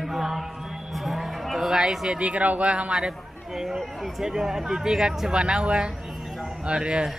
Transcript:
तो गाइस ये दिख रहा होगा हमारे पीछे जो है अतिथि कक्ष बना हुआ है और।